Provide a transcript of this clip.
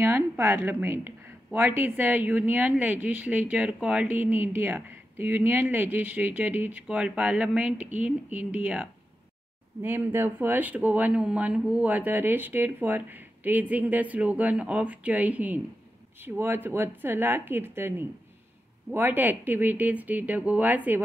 Parliament. What is the Union Legislature called in India? The Union Legislature is called Parliament in India. Name the first Goan woman who was arrested for raising the slogan of Jai Hind. She was Vatsala Kirtani. What activities did the Goa Seva